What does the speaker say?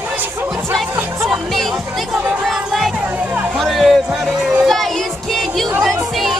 Attracted to me, they come around like Honey, honey. Flyest kid you done seen.